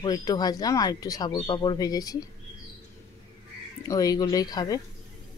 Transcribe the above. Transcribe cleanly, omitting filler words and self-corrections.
একটু ভাজলাম আর একটু সাবুর পাঁপড় ভেজেছি, ও এইগুলোই খাবে।